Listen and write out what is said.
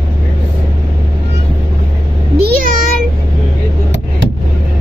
Deer.